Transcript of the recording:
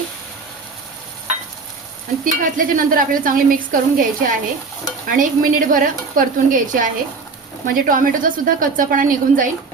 आणि ती घातल्याच्या नंतर आपल्याला चांगली मिक्स करून घ्यायची आहे आणि 1 मिनिटभर परतून घ्यायची आहे, म्हणजे टोमॅटोचा सुद्धा कच्चापणा निघून जाईल.